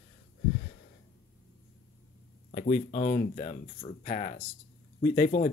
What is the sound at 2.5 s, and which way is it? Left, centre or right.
Speech, left.